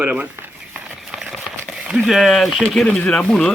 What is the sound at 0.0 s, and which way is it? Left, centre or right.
Speech, right.